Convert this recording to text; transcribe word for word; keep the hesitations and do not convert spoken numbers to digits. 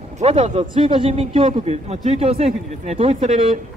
わざわざ中華人民共和国、まあ、中共政府にですね、統一される。